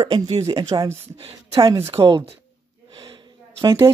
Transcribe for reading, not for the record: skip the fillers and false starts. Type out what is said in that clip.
Infused and time is cold.